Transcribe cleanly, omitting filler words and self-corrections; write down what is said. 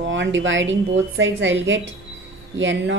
On dividing both sides, I will get N.